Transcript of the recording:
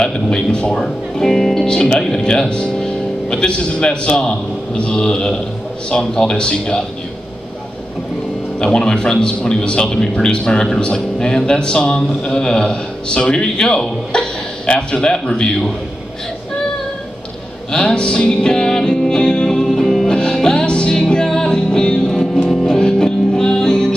I've been waiting for tonight, I guess. But this isn't that song. This is a song called I See God in You. That one of my friends, when he was helping me produce my record, was like, man, that song, So here you go. After that review. I see God in you. I see God in you. And while you